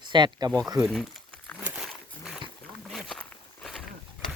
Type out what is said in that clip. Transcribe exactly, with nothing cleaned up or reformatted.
แซดก็บ่ขึ้น